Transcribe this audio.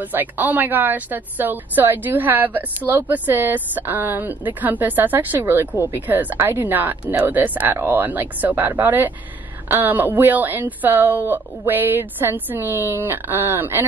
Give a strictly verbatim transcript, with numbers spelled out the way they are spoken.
Was like, oh my gosh, that's so... So I do have slope assist, um, the compass. That's actually really cool because I do not know this at all. I'm like so bad about it. Um, wheel info, wade sensing, um, energy.